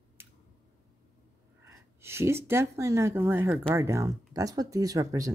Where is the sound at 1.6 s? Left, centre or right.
Centre.